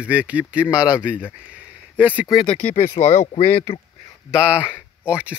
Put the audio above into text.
Ver aqui, que maravilha. Esse coentro aqui, pessoal, é o coentro da Horti.